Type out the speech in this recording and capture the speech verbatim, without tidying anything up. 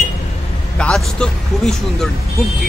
কাজ তো খুবই সুন্দর, খুব।